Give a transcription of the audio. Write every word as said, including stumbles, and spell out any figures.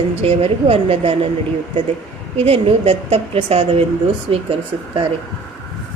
ಸಂಜೆಯವರೆಗೂ ಅನ್ನದಾನ ನಡೆಯುತ್ತದೆ. ಇದನ್ನು ದತ್ತಪ್ರಸಾದವೆಂದು ಸ್ವೀಕರಿಸುತ್ತಾರೆ.